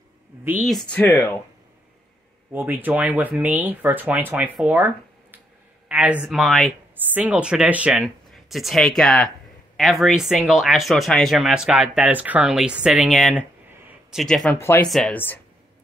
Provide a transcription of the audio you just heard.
These two will be joined with me for 2024 as my single tradition to take every single Astro Chinese Year mascot that is currently sitting in to different places.